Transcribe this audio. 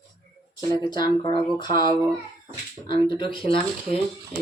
ছেলেকে চান করাবো, খাওয়াবো। আমি দুটো খেলাম, খেয়ে।